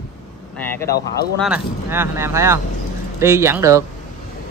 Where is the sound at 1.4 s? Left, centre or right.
Centre.